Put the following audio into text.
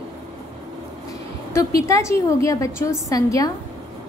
तो पिताजी हो गया बच्चों संज्ञा।